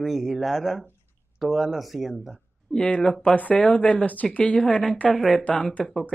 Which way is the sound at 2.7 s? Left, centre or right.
Centre.